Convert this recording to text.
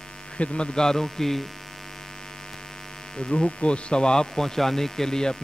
खिदमतगारों की रूह को सवाब पहुंचाने के लिए।